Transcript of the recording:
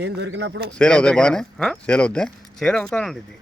దొరికినప్పుడు సేల్ అవుతాయి బాగానే? ఆ? సేల్ అవుద్దా? సేల్ అవుతానండి ఇది.